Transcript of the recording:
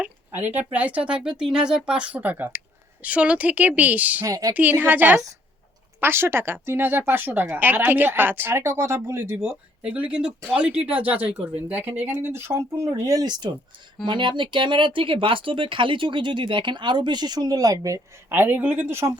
আর এটা প্রাইসটা থাকবে 3500 টাকা। 16 থেকে 20। হ্যাঁ, 1 থেকে 3500 টাকা। 3500 টাকা। আর আমি এক থেকে 5। আরেকটা কথা বলে দিব, এগুলি কিন্তু কোয়ালিটিটা যাচাই করবেন। দেখেন এখানে কিন্তু সম্পূর্ণ রিয়েল স্টোন, মানে আপনি ক্যামেরা থেকে বাস্তবে খালি চোখে যদি দেখেন আরো বেশি সুন্দর লাগবে। আর এগুলো কিন্তু সম্পূর্ণ।